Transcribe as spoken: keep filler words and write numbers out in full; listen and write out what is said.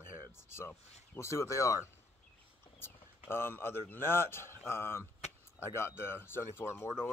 Heads. So we'll see what they are. Um, other than that, um, I got the seventy-four Mordor.